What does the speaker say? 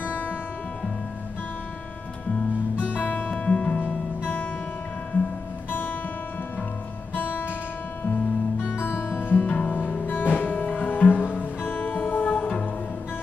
(no speech)